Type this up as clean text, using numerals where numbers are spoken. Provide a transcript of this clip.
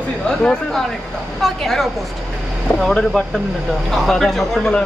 അവിടെ ഒരു ബട്ടൺ ഉണ്ട് കേട്ടോ. അപ്പൊ അത് അമർത്തുമ്പോൾ.